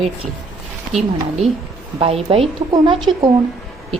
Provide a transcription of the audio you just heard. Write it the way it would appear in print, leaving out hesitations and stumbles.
भेटली. ती म्हणाली, "बाई बाई, तू कोणाची कोण?